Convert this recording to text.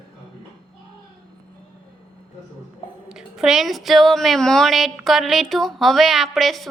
Friends, જુઓ, મેં મોણ એડ કરી લીધું. હવે આપણે